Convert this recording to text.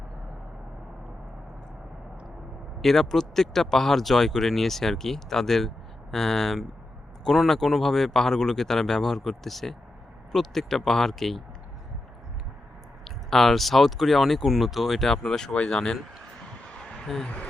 এরা প্রত্যেকটা পাহাড় জয় করে নিয়েছে আর কি। তাদের কোনো না কোনোভাবে পাহাড়গুলোকে তারা ব্যবহার করতেছে, প্রত্যেকটা পাহাড়কেই। আর সাউথ কোরিয়া অনেক উন্নত, এটা আপনারা সবাই জানেন। হ্যাঁ।